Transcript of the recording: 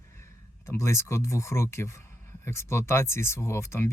Там близько 2 років експлуатації свого автомобіля.